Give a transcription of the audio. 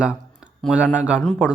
मुलांना घालून पाडून.